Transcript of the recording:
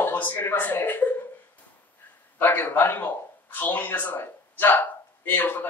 欲しがりますね。だけど何も顔に出さない。じゃあ、お二